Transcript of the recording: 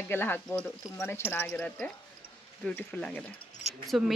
ಎಲ್ಲ ಹಾಕ್ಬೋದು, ತುಂಬಾ ಚೆನ್ನಾಗಿರುತ್ತೆ, ಬ್ಯೂಟಿಫುಲ್ ಆಗಿದೆ. ಸೊ.